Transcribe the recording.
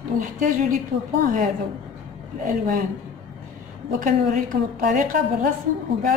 ونحتاجو les poupons هذو الألوان. دوكا نوريكم الطريقة بالرسم ومن بعد.